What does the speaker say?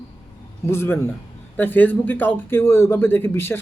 বুঝবেন না। তাই ফেসবুকে কাউকে কেউ ওইভাবে দেখে বিশ্বাস।